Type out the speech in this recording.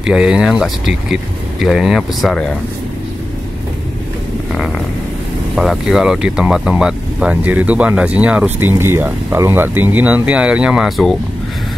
Biayanya nggak sedikit, biayanya besar ya. Nah, apalagi kalau di tempat-tempat banjir itu pondasinya harus tinggi ya. Kalau nggak tinggi nanti airnya masuk.